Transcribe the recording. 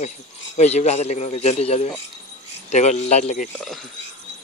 ओए, जीवड़ा हाथ लेकिन जल्दी जादू। देखो, लाइट लगी।